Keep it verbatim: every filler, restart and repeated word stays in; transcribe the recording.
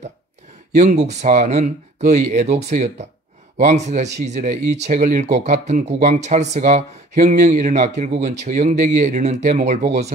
영국사는 그의 애독서였다. 왕세자 시절에 이 책을 읽고 같은 국왕 찰스가 혁명이 일어나 결국은 처형되기에 이르는 대목을 보고서.